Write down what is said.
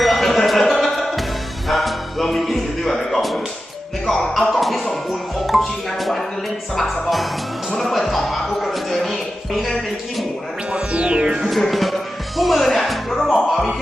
อ่ะเรามีกี่ชิ้นดีกว่าในกล่องเลย ในกล่องเอากล่องที่สมบูรณ์ครบทุกชิ้นนะเพราะว่าอันนี้เล่นสะบักสะบอมสมมติเราเปิดกล่องมาปุ๊บเราจะเจอนี่นี่ก็จะเป็นขี้หมูนะทุกคน คู่มือเนี่ยเราต้องบอกก่อนว่ามี